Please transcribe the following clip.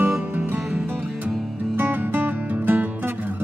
(no speech)